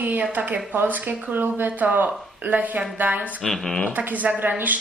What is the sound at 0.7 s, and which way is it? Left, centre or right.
Speech, right.